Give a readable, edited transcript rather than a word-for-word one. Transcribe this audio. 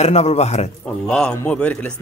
أرنب البحرين. اللهم بارك على.